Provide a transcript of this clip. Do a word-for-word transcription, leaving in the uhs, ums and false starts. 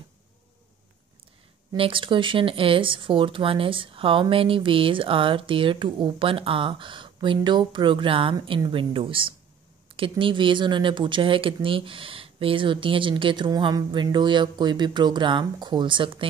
Next question is, fourth one is, how many ways are there to open a window program in Windows? कितनी veg उन्होंने पूछा है, कितनी veg होती हैं जिनके थ्रू हम विंडो या कोई भी प्रोग्राम खोल सकते हैं।